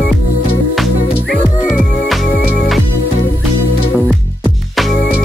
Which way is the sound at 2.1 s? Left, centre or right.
Centre.